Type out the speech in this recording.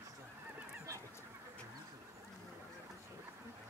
(no speech)